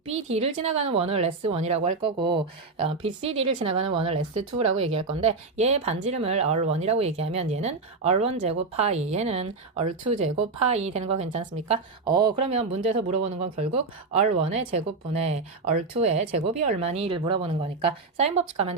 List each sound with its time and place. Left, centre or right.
0.3 s speech: centre
4.7 s speech: right
5.2 s speech: centre